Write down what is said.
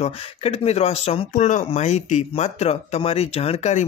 ખેડૂત મિત્રો, આ સંપૂર્ણ માહિતી માત્ર તમારી જાણકારી.